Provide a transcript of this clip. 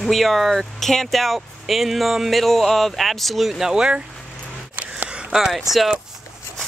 We are camped out in the middle of absolute nowhere. Alright, so.